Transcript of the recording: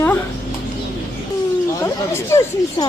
Balık mı istiyorsun sen?